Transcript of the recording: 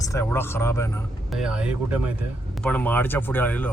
रस्ता एवढा खराब आहे ना. हे आहे कुठे माहिती आहे? पण महाडच्या पुढे आलेलो.